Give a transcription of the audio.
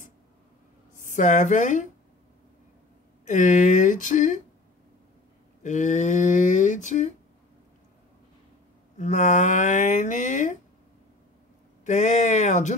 7, 8, 8, 9, 10. De